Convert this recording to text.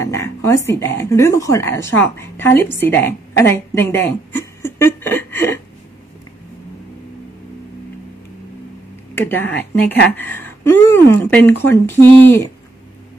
นะเพราะว่าสีแดงหรือบางคนอาจจะชอบทาลิปสีแดงอะไรแดงๆ ก็ได้นะคะ เป็นคนที่